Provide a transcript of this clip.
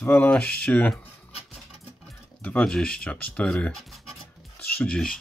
12, 24, 30.